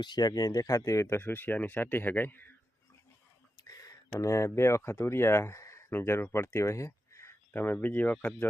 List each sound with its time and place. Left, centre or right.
0.0 s speech: left
3.6 s speech: left; by 8.4 s centre